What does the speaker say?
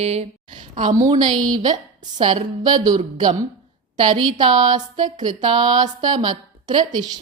अमुनैव सर्वदुर्गं तरितास्तकृतास्तमत्र।